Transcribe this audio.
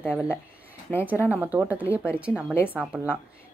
தேவையில்ல. நேச்சராக நம்ம தோட்டத்திலேயே பறித்து நம்மளே சாப்பிட்லாம்.